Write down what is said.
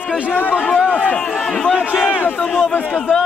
Скажіть, будь ласка, 2 тижні тому ви сказали.